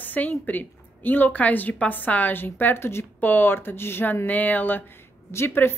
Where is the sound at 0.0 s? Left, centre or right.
Left.